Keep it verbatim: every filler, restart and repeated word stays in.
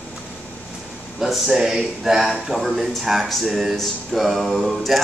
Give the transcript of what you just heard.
Let's say that government taxes go down.